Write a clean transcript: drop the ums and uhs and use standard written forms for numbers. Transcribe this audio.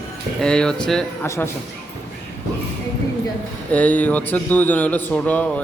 এই হচ্ছে, আসো আসো, এই হচ্ছে দুজন হলো ছোট।